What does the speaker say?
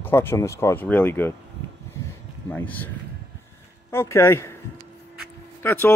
Clutch on this car is really good. Nice. Okay. That's all.